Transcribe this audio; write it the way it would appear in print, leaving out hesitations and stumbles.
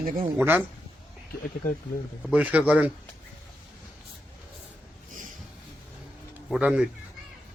উঠান, পরিষ্কার করেন, উঠান।